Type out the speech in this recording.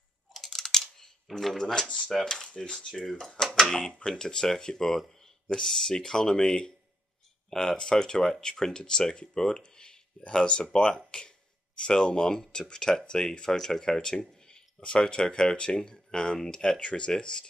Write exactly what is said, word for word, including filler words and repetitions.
And then the next step is to cut the printed circuit board. This is Economy uh, photo etch printed circuit board. It has a black film on to protect the photo coating, a photo coating and etch resist.